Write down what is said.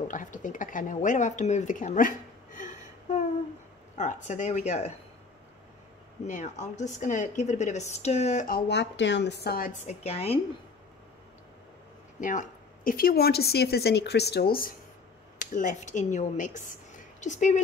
I have to think, okay, now where do I have to move the camera? All right, so there we go. Now I'm just going to give it a bit of a stir. I'll wipe down the sides again. Now, if you want to see if there's any crystals left in your mix, just be really